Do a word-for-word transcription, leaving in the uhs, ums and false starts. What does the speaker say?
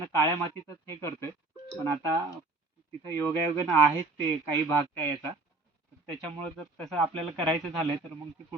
काळ्या मातीतच हे करतोय, पण आता तिथं योगायोगानं आहेच ते काही भाग त्या याचा, तर त्याच्यामुळं जर तसं आपल्याला करायचं झालं तर मग ते.